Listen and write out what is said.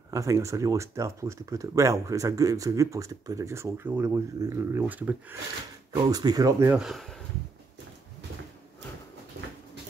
I think that's a really daft place to put it. Well, it's a good place to put it. Just looks really, really, really stupid. Got a little speaker up there.